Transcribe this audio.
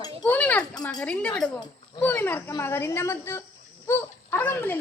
பூமி மார்க்கமாக அறிந்து விடுவோம். பூமி மார்க்கமாக அறிந்த முத்து பூ அருகம்புலில்.